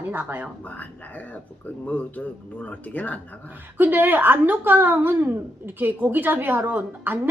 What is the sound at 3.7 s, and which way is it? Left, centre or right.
Speech, right.